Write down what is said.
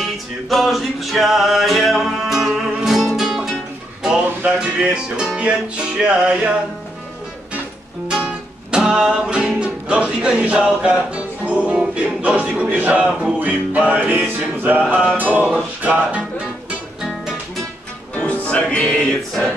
Дождик чаем, он так весел и отчаян. Нам ли дождика не жалко, купим дождику пижамку и повесим за окошко. Пусть согреется.